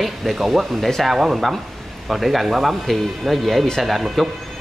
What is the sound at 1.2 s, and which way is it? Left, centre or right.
Speech, centre.